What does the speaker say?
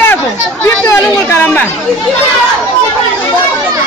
Ko bipti walungul karamba.